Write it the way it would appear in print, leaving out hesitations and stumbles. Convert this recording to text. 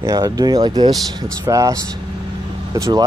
Doing it like this, it's fast, it's reliable.